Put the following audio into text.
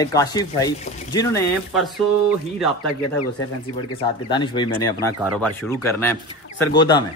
काशिफ भाई, जिन्होंने परसों ही राब्ता किया था गौसिया फैंसी बर्ड के साथ कि दानिश भाई मैंने अपना कारोबार शुरू करना है सरगोधा में।